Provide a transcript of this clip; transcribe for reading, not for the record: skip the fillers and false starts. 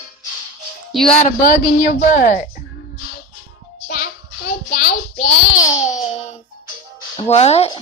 You got a bug in your butt. That's a diaper. What?